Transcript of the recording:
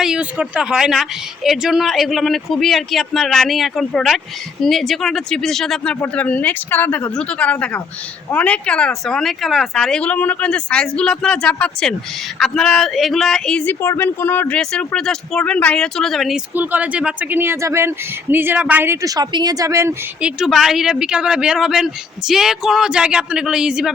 Use করতে হয় না, এর জন্য এগুলো মানে খুবই আর কি আপনার রানিং এখন প্রোডাক্ট। যে কোনো একটা থ্রি পিসের সাথে আপনারা পড়তে পারবেন। নেক্সট কালার দেখো, দ্রুত কালার দেখাও। অনেক কালার আছে, অনেক কালার আছে। আর এগুলো মনে করেন যে সাইজগুলো আপনারা যা পাচ্ছেন, আপনারা এগুলা ইজি পরবেন, কোনো ড্রেসের উপরে জাস্ট পরবেন, বাইরে চলে যাবেন। স্কুল কলেজে বাচ্চাকে নিয়ে যাবেন, নিজেরা বাইরে একটু শপিংয়ে যাবেন, একটু বাইরে বিকালবেলা বের হবেন, যে কোনো জায়গায় আপনার এগুলো ইজিভাবে।